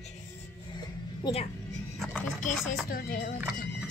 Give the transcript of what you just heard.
Mira, es que es esto de otra.